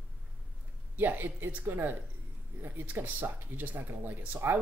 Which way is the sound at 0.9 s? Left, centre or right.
Right.